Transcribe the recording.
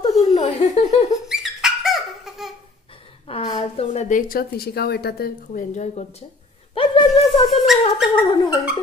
দূর নয়। আর তোমরা দেখছো তিশিকাও এটাতে খুব এনজয় করছে। ব্যাস ব্যাস ব্যাস, অত নয়, অত বড় নয়।